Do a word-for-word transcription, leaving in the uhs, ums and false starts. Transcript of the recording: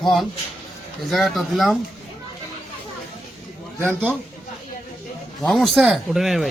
এখন এই জায়গাটা দিলাম, দেন তো রং উঠছে। উঠে নেই ভাই।